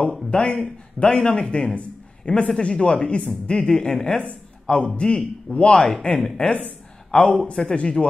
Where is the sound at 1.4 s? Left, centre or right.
Left.